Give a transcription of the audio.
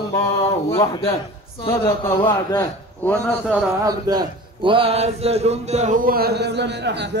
الله وحده صدق وعده ونصر عبده وأعز جنده وهزم الأحزاب.